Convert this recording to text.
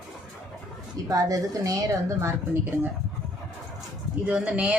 இப்போ அது அதுக்கு நேராக வந்து மார்க் பண்ணிக்கிறோங்க. இது வந்து நேராக.